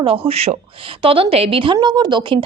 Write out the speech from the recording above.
রহস্য। তদন্তে বিধাননগর দক্ষিণ।